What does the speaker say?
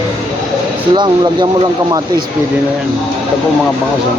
Ito lang, lagyan mo lang kamatis, pwede na yan. Ito po mga bangos. Oh.